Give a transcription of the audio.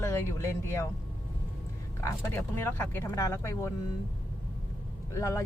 เลยอยู่เลนเดียว ก็เดี๋ยวพรุ่งนี้เราขับเกียร์ธรรมดาแล้วไปวน เรา